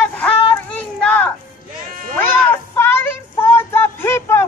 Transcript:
Have had enough. We are fighting for the people.